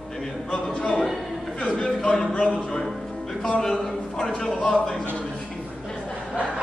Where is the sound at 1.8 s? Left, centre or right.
Centre.